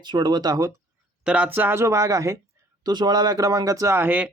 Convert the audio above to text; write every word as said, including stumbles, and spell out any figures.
सोडवत आहोत. तर आजचा हा जो भाग आहे तो सोळाव्या क्रमांकाचा आहे.